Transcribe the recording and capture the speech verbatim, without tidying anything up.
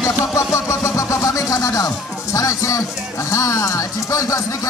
Papapapapapapa me Canada. Sana tiɛ. Aha, nti boys boys ne.